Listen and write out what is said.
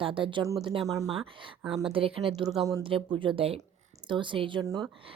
দাদার জন্মদিনে আমার মা আমাদের এখানে দুর্গা মন্দিরে পুজো দেয়, তো সেই জন্য।